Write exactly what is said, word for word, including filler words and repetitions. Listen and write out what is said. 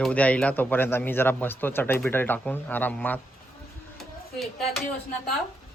उद्या आईला, तोपर्यंत आम्ही जरा बसतो चटई बिटई टाकून आरामात. तू एकटा दिवस ना ताव.